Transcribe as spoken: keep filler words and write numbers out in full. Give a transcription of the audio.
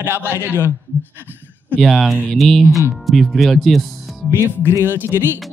Ada apa aja, Jul? Yang ini Hmm. beef grilled cheese. Beef grilled cheese. Jadi.